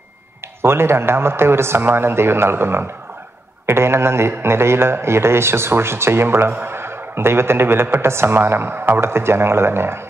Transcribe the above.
അതുപോലെ രണ്ടാമത്തെ ഒരു സമ്മാനം ദൈവം നൽകുന്നുണ്ട്. ഇടയനെന്ന നിലയിൽ ഇടയ ശുശ്രൂഷ ചെയ്യുമ്പോൾ ദൈവത്തിന്റെ വിലപ്പെട്ട സമ്മാനം അവിടുത്തെ ജനങ്ങൾ തന്നെയാണ്.